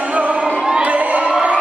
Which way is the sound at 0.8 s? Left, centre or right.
Right.